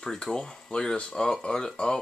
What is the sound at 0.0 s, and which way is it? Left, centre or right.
Speech, centre.